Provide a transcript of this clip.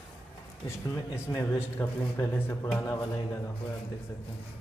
इसमें waste coupling पहले से पुराना वाला ही लगा हुआ है, आप देख सकते हैं।